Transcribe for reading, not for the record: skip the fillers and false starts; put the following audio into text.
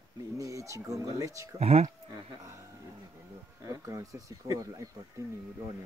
Ni chingón lechiko. Ajá. Ajá. Okro se sikor la importante.